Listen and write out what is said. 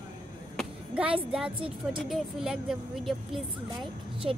Guys, that's it for today. If you like the video, please like, share.